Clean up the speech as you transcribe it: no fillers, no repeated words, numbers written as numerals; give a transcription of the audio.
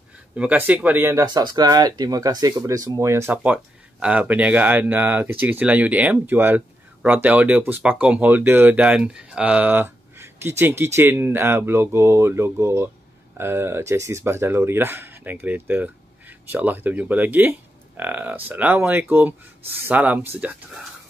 Terima kasih kepada yang dah subscribe. Terima kasih kepada semua yang support perniagaan kecil-kecilan UDM, jual road holder, Puspakom holder dan keychain-keychain logo chassis bas dan lori lah dan kereta. InsyaAllah kita berjumpa lagi. Assalamualaikum. Salam sejahtera.